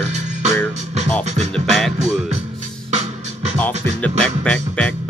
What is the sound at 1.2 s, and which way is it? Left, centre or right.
Music, right.